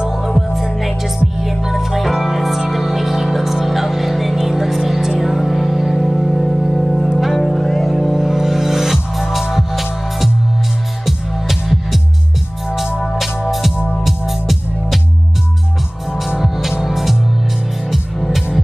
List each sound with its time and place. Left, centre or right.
0.4 s music: centre
7.3 s music: centre
13.0 s music: centre
16.3 s music: centre